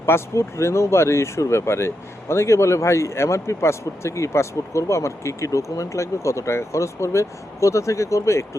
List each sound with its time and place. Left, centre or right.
0.0 s speech: left